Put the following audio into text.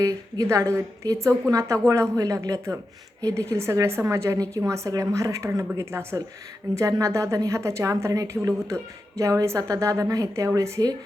गिदाडं ते चौकून आता गोळा व्हायला लागल्यात. हे देखील सगळ्या समाजाने किंवा सगळ्या महाराष्ट्रानं बघितलं असेल. ज्यांना दादाने हाताच्या अंतराने ठेवलं होतं, ज्यावेळेस आता दादा नाही त्यावेळेस हे.